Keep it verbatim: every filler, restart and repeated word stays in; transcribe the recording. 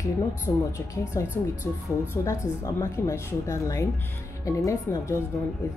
Not too much, okay? So it won't be too full. So that is, I'm marking my shoulder line, and the next thing I've just done is